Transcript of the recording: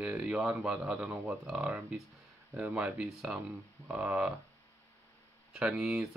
Yuan, but I don't know what RMBs. Might be some Chinese.